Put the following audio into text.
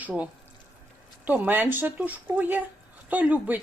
Що? Хто менше тушкує, хто любить.